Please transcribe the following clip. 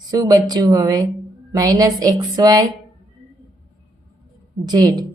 શું બચ્યું હવે? Minus x Y Z.